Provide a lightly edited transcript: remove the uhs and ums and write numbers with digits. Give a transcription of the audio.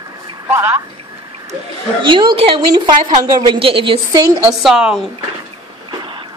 What ah? You can win 500 ringgit if you sing a song.